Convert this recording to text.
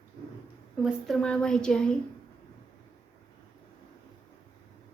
वस्त्रमाळ व्हायची आहे.